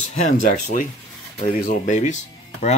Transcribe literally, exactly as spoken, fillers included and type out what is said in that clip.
Hens, actually. Lay these little babies. Brown.